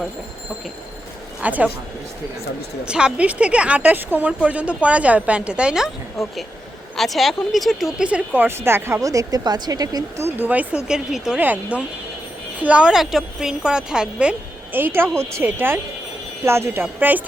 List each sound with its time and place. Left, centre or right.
1.4 s speech: centre
2.8 s speech: centre; by 9.0 s right
9.0 s speech: right
10.3 s speech: right
11.3 s a woman's voice: centre
12.9 s speech: centre
14.7 s speech: right